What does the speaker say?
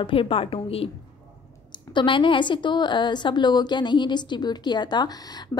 फिर बांटूंगी। तो मैंने ऐसे तो सब लोगों के नहीं डिस्ट्रीब्यूट किया था।